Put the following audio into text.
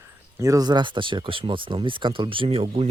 Nie rozrasta się jakoś mocno. Miskant olbrzymi ogólnie.